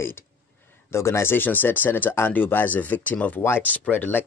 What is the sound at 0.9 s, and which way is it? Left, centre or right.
Speech, left.